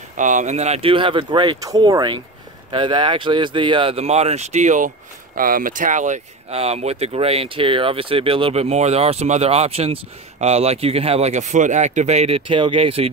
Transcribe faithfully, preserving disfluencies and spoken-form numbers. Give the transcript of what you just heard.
Um, and then I do have a gray Touring. Uh, that actually is the, uh, the modern steel uh, metallic um, with the gray interior. Obviously, it'd be a little bit more. There are some other options, uh, like you can have like a foot activated tailgate, so you